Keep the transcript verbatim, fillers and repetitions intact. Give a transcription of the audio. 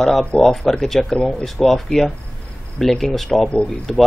आपको ऑफ करके चेक करवाऊँ, इसको ऑफ किया, ब्लिंकिंग स्टॉप होगी। दोबारा।